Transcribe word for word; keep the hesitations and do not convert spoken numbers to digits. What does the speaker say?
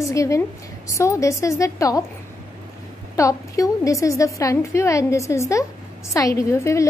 Given. So this is the top top view, this is the front view, and this is the side view. If we will